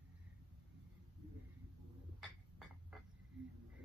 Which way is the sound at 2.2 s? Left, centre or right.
Centre.